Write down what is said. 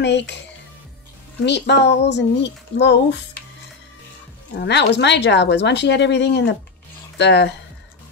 Make meatballs and meatloaf. And that was my job, was once she had everything in the